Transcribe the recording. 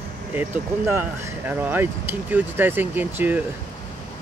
こんな緊急事態宣言中。